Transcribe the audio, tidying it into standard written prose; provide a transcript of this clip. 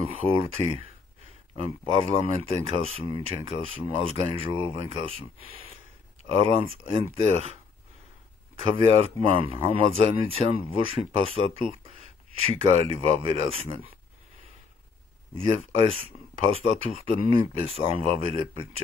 Խորհրդի, պարլամենտ ենք ասում, ինչ ենք ասում, ազգային ժողով ենք ասում, առանց այնտեղ քվեարկման, համաձայնության ոչ մի փաստաթուղթ չի կարելի վավերացնել։ Եվ այս փաստաթուղթը նույնպես անվավեր է։